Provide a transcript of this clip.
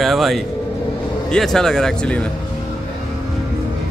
है भाई, ये अच्छा लग रहा है एक्चुअली में।